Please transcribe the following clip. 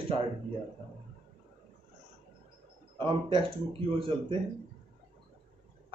Start किया था। अब हम टेक्स्ट बुक की ओर चलते हैं।